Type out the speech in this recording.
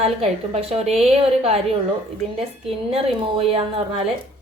കഴിക്കും. പക്ഷെ ഒരേ ഒരു കാര്യമുള്ളൂ, ഇതിന്റെ സ്കിന്ന് റിമൂവ് ചെയ്യാന്ന് പറഞ്ഞാൽ.